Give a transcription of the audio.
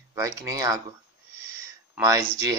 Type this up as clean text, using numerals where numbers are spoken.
Vai que nem água. Mas de